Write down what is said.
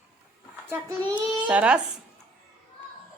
ચકલી. સરસ.